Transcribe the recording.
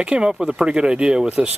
I came up with a pretty good idea with this